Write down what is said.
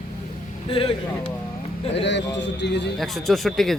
এটা 164 KG. 164 KG.